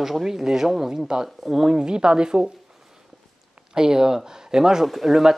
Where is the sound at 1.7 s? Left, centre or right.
Right.